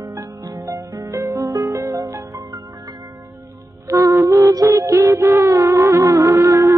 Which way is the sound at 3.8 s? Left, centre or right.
Right.